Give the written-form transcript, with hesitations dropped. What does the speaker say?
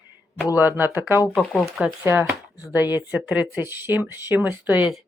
Була одна така упаковка, ця, здається, 30 з чимось стоїть.